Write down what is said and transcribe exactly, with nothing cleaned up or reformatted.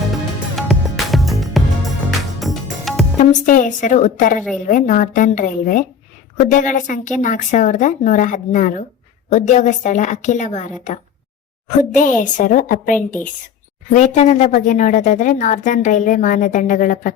ಸಂಸ್ಥೆಯ ಹೆಸರು ಉತ್ತರ railway, northern railway. ಹುದ್ದೆಗಳ ಸಂಖ್ಯೆ ನಾಲ್ಕು ಸಾವಿರದ ನೂರ ಹದಿನಾರು. ಉದ್ಯೋಗ ಸ್ಥಳ ಅಖಿಲ ಭಾರತ. ಹುದ್ದೆಯ ಹೆಸರು ಅಪ್ರೆಂಟಿಸ್. ವೇತನದ ಬಗ್ಗೆ ನೋಡೋದಾದ್ರೆ, ನಾರ್ದರ್ನ್ ರೈಲ್ವೆ ಮಾನದಂಡಗಳ.